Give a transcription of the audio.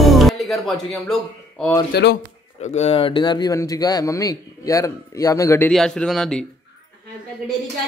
Finally घर पहुंच चुके हैं हम लोग और चलो डिनर भी बन चुका है। मम्मी यार ये आपने गडेरी आज फिर बना दी। हाँ, गडेरी।